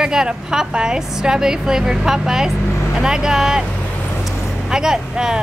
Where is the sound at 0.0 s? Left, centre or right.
Centre.